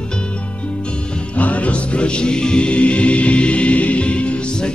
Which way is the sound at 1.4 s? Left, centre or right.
Left.